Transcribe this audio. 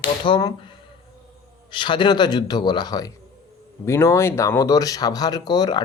প্রথম স্বাধীনতা যুদ্ধ বলা হয়। বিনয় দামোদর সাভারকর।